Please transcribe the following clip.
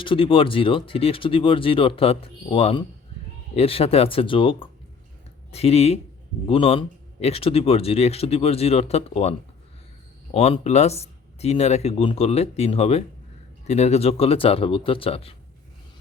To the power zero, three x to the power zero অর্থাৎ one, এর সাথে আছে যোগ থ্রি গুণন x to the power zero, x to the power zero অর্থাৎ one, one plus তিন আর একে গুণ করলে তিন হবে, তিন আর একে যোগ করলে চার হবে, উত্তর চার।